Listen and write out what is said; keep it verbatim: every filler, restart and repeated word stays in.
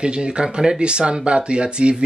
You can connect this soundbar to your T V.